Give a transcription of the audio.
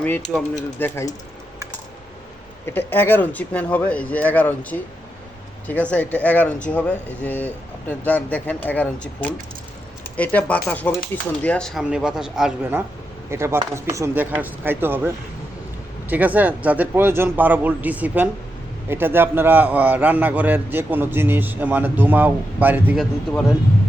আমি একটু আপনাদের দেখাই। এটা 11 ইঞ্চি ফ্যান হবে, এই যে 11 ইঞ্চি, ঠিক আছে? এটা 11 ইঞ্চি হবে। এই যে আপনি যা দেখেন 11 ইঞ্চি ফুল। এটা বাতাস হবে পিছন দিয়া, সামনে বাতাস আসবে না, এটা বাতাস পিছন দিয়ে খাইতে হবে, ঠিক আছে? যাদের প্রয়োজন 12 volt DC fan, এটাতে আপনারা রান্নাঘরের যে কোনো জিনিস মানে ধুমাও বাইরের দিকে দিতে পারেন।